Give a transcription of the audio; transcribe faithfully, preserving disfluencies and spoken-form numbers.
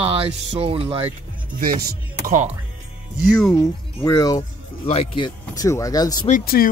I so like this car. You will like it too. I gotta speak to you.